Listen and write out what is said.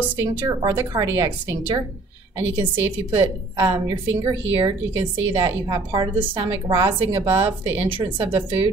Sphincter or the cardiac sphincter. And you can see if you put your finger here, you can see that you have part of the stomach rising above the entrance of the food.